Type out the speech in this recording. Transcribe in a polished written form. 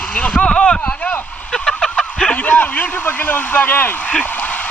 YouTube பக்கத்துல வந்துட்டாங்க.